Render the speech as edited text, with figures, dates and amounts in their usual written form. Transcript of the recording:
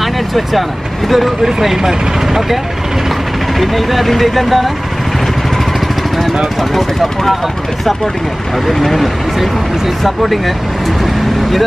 ആണി അടിച്ച് വെച്ചാണ്. ഇതൊരു ഫ്രെയിം. ഓക്കെ, പിന്നെ ഇത് അതിന്റെ ഇതെന്താണ്? സപ്പോർട്ടിങ്. ഇത്.